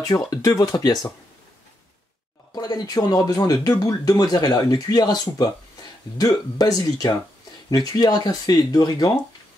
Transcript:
De votre pièce. Pour la garniture, on aura besoin de 2 boules de mozzarella, une cuillère à soupe de basilic, une cuillère à café d'origan,